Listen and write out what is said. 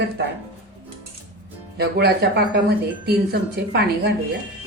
करता या गुळाच्या पाकामध्ये 3 चमचे पाणी घालूया.